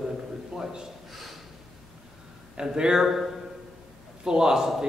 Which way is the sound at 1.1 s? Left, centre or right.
Centre.